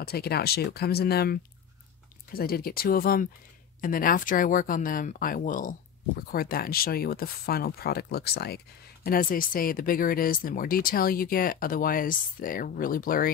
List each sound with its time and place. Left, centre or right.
0.0 s speech: left